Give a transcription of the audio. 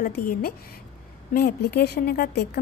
තියෙන්නේ. මේ ඇප්ලිකේෂන් එකත් එක්ක.